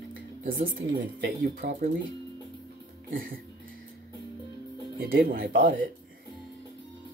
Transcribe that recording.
Does this thing even fit you properly? It did when I bought it.